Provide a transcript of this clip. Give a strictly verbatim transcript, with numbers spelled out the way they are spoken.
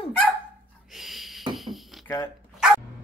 Cut.